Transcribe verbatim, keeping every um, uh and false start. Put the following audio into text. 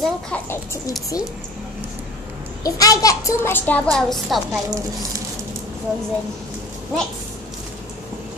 Card activity. If I got too much double, I will stop buying this Frozen. Next.